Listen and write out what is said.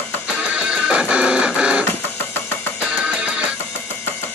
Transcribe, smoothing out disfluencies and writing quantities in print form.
(no speech)